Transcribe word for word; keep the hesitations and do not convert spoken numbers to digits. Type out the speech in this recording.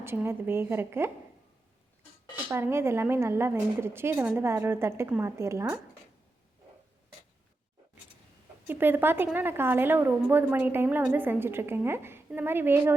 ஆச்சுங்க இது வேகறக்கு. இப்போ பாருங்கள், இது எல்லாமே நல்லா வெந்துருச்சு. இதை வந்து வேற ஒரு தட்டுக்கு மாற்றிடலாம். இப்போ இது பார்த்திங்கன்னா நான் காலையில் ஒரு ஒம்பது மணி டைமில் வந்து செஞ்சிட்ருக்கேங்க. இந்த மாதிரி வேக.